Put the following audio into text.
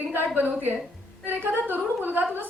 Card बनवतेय, तर एखादा तरुण मुलगा तुला.